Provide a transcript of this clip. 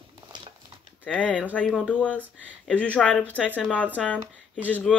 Dang, that's how you gonna do us? If you try to protect him all the time, he just grew